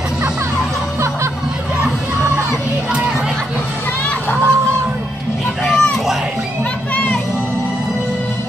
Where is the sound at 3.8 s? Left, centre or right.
Left.